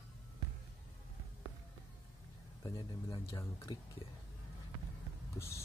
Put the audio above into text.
Tanya dia bilang jangkrik ya. Terus.